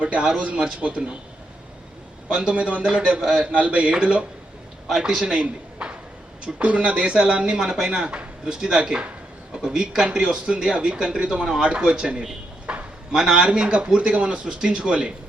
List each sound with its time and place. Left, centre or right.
0.3 s speech: right
2.3 s a man's voice: right
3.2 s speech: centre
3.4 s speech: right
5.2 s speech: right; by 8.8 s centre
8.8 s speech: right
12.7 s a sound: right
13.3 s speech: right